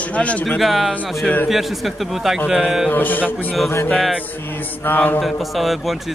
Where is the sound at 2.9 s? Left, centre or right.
Left.